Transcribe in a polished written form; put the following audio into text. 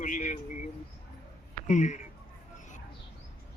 లేవు.